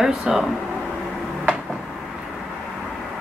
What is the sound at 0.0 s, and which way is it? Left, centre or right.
Speech, centre.